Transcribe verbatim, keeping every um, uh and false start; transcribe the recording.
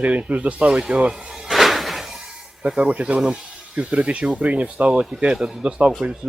Гривень, плюс доставить його. Та короче, це воно півтори тисячі в Україні вставило тільки этот, з доставкою.